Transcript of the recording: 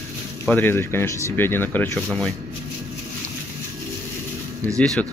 Подрезать, конечно, себе один окорочок домой. Здесь вот.